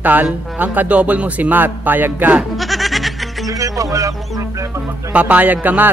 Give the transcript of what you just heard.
Tal, ang kadouble mo si Matt, payag ka. Sige po, wala pong problema. Papayag ka, Matt.